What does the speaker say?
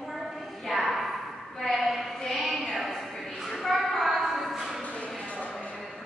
Yeah, but dang, that was pretty. Your front cross was beautifully handled and then.